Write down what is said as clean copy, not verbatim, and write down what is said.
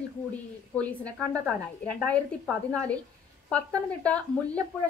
കൂടി പോലീസിന് കണ്ടെത്താനായി. 2014 പത്തനംതിട്ട മുല്ലപ്പുഴ